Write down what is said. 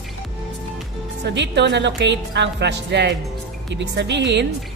So dito na-locate ang flash drive. Ibig sabihin,